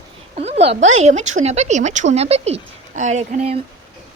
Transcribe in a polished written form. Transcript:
আমার বাবা, আমার সোনা পাখি, আমার সোনা পাখি। আর এখানে।